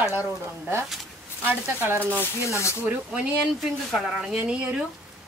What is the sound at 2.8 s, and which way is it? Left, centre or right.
Speech, centre.